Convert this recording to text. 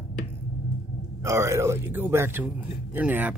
All right, I'll let you go back to your nap.